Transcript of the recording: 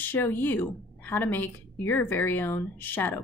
Show you how to make your very own shadow.